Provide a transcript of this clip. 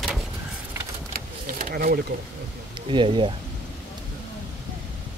And I hold the cover. Okay. Yeah, yeah.